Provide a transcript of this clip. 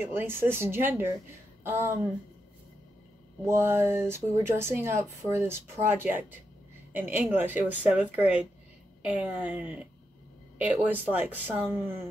Cisgender, was we were dressing up for this project in English. It was 7th grade, and it was like some